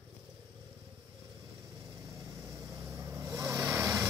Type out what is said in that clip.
(no speech)